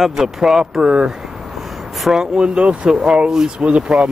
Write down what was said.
Have the proper front window, so always was a problem.